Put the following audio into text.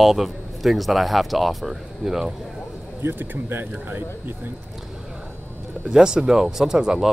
All the things that I have to offer, you know. Do you have to combat your height, you think? Yes and no. Sometimes I love